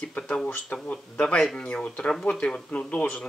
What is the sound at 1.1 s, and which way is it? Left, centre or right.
Speech, centre.